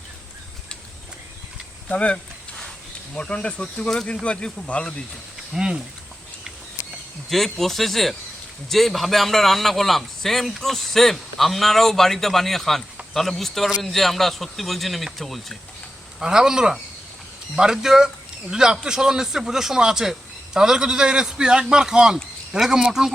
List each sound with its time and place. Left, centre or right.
1.9 s a sound: left
3.2 s speech: left
5.5 s speech: centre
7.3 s a man's voice: centre
16.2 s speech: centre